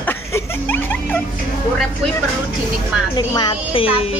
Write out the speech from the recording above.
Urip kuwi perlu dinikmati, Nikmati. Tapi